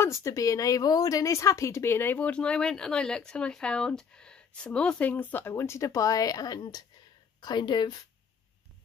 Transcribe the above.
Wants to be enabled and is happy to be enabled, and I went and I looked and I found some more things that I wanted to buy and kind of.